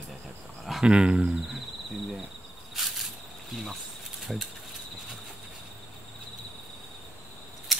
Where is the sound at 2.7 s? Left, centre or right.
Centre.